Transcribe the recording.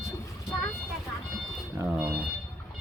5 টাকা। ও।